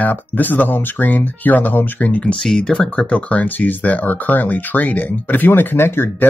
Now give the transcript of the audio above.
App. This is the home screen. Here on the home screen, you can see different cryptocurrencies that are currently trading. But if you want to connect your